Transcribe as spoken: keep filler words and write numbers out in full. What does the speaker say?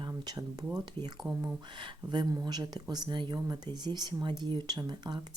Телеграм-чат-бот, в якому ви можете ознайомитись зі всіма діючими акціями.